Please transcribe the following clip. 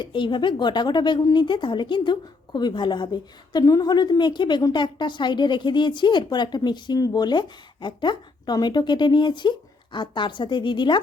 এইভাবে গোটা গোটা বেগুন নিতে, তাহলে কিন্তু খুবই ভালো হবে। তো নুন হলুদ মেখে বেগুনটা একটা সাইডে রেখে দিয়েছি। এরপর একটা মিক্সিং বলে একটা টমেটো কেটে নিয়েছি, আর তার সাথে দিয়ে দিলাম।